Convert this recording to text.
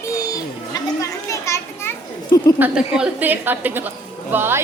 அந்த குழந்தைய காட்டுங்க. அந்த குழந்தைய காட்டுங்களா? வாய்.